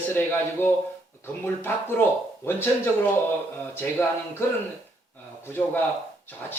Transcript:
해가지고 건물 밖으로 원천적으로 제거하는 그런 구조가 좌측.